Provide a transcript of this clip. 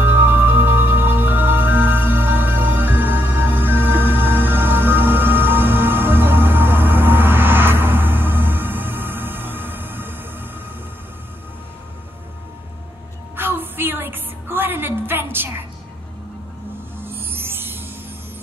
Oh, Felix, what an adventure!